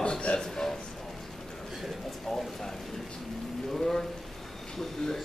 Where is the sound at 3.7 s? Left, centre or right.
Centre.